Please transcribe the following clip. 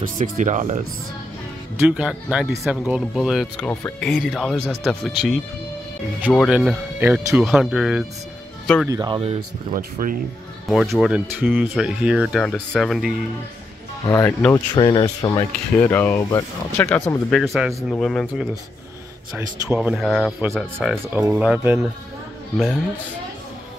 For $60. Duke got 97 Golden Bullets going for $80. That's definitely cheap. Jordan Air 200s, $30, pretty much free. More Jordan 2s right here, down to 70. All right, no trainers for my kiddo, but I'll check out some of the bigger sizes in the women's. Look at this. Size 12 and a half. Was that size 11 men's?